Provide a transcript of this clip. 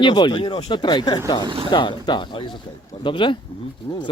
Nie boli. To nie rośnie. To trajku, tak. Ale jest okej. Bardzo Dobrze? Mhm. No.